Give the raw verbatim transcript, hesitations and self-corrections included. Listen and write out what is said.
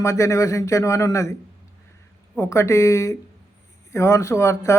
మధ్య నివసించెను అని ఉన్నది. ఒకటి యోహాను సువార్త.